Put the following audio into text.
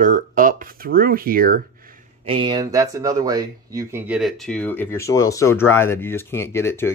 Up through here, and that's another way you can get it to, if your soil's so dry that you just can't get it to